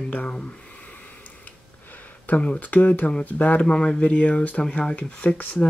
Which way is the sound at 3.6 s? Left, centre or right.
Centre.